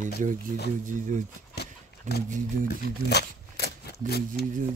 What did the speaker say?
ドジドジドジドジドジドジドジド。